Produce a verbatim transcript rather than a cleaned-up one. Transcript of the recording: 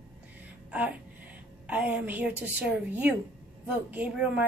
I, I am here to serve you. Vote Gabriel Martin.